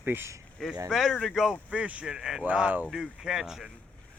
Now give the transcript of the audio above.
Fish. Ayan. It's better to go fishing and not do catching.